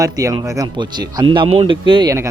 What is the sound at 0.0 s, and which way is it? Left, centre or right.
Speech, centre.